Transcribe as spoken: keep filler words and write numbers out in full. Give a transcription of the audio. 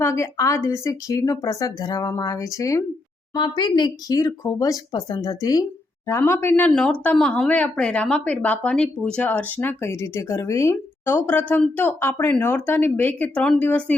ભાગે આ દિવસે ખીરનો પ્રસાદ ધરાવવામાં આવે છે. રામાપીરને ખીર ખૂબ જ પસંદ હતી. રામાપીરના નોરતામાં હવે આપણે રામાપીર બાપાની પૂજા અર્ચના કઈ રીતે કરવી? સૌ પ્રથમ તો આપણે નોરતાની બે કે ત્રણ દિવસની